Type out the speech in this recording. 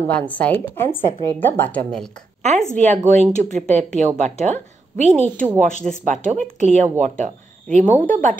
One side and separate the buttermilk. As we are going to prepare pure butter, we need to wash this butter with clear water. Remove the butter.